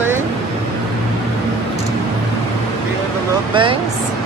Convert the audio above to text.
Here the love banks.